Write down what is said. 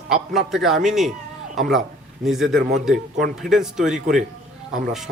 আপনার থেকে আমি নিয়ে আমরা নিজেদের মধ্যে কনফিডেন্স তৈরি করে আমরা।